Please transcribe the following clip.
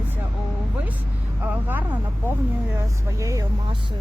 Увись, гарно наповнює своєю масою.